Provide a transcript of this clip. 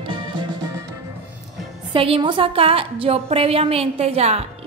Seguimos acá, yo previamente ya